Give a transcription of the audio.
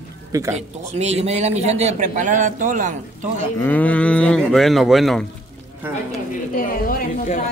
Pica. Mira, yo me di la misión de preparar a toda. Bueno, bueno.